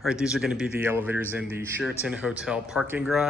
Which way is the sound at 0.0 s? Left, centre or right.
Centre.